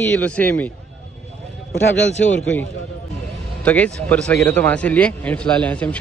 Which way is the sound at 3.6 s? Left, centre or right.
Centre.